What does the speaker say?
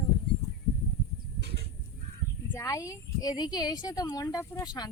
যাই, এদিকে এসে তো মনটা পুরো শান্তি।